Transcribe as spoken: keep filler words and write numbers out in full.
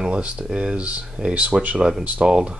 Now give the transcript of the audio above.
List is a switch that I've installed.